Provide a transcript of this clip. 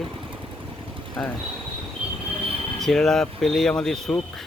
হ্যাঁ, ছেলেরা পেলেই আমাদের সুখ।